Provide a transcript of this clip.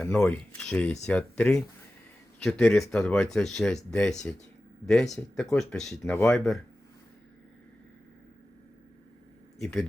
063 426 10 10. Також пишіть на Viber. І під.